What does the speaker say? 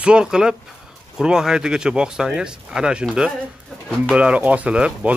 Zo'r qilib Qurbon hayitigacha boqsangiz, ana shunda dumbalari osilib.